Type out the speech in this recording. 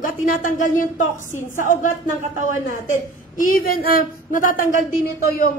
Tinatanggal niya yung toxin sa ugat ng katawan natin. Even, natatanggal din ito yung